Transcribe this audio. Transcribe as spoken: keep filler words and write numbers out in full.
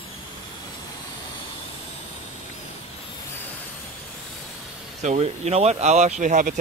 So we, you know what? I'll actually have it.